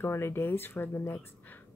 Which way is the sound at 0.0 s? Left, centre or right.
Left.